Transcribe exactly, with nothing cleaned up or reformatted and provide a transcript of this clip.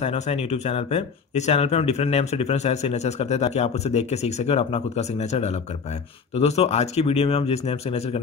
Sino sign YouTube channel पे। इस channel पे हम डिफरेंट नेम से different style signatures करते हैं ताकि आप उसे देख के सीख सके और अपना खुद का सिग्नेचर डेवलप कर पाए। तो दोस्तों आज की वीडियो में हम जिस नेम सिग्नेचर करने